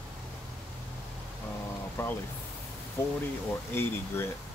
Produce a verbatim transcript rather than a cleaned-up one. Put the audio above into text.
Uh, probably forty or eighty grit.